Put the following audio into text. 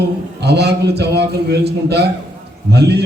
అవాకులు చవాకులు వేల్చుకుంటా మళ్ళీ.